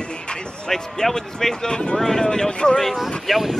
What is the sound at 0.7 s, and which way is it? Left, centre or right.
Speech, centre.